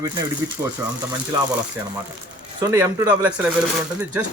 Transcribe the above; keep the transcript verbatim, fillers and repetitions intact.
పెట్టినా విడిపించుకోవచ్చు, అంత మంచి లాభాలు వస్తాయి అనమాట. So M to double X L available ఉంటుంది. జస్ట్.